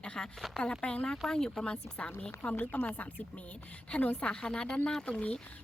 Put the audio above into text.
นะคะ แต่ละแปลงหน้ากว้างอยู่ประมาณ 13 เมตร ความลึกประมาณ 30 เมตร ถนนสาธารณะด้านหน้าตรงนี้